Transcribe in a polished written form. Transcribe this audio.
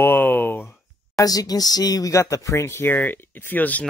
Whoa. As you can see, we got the print here. It feels